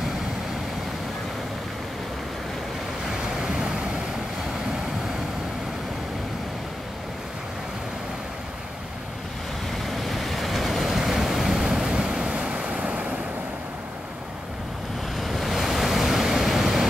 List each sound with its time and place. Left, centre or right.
3.1 s waves: centre
9.7 s vehicle: centre
15.1 s waves: centre